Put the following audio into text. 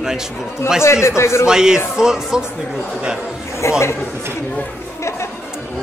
Раньше был басистом в своей собственной группе, да. Вот.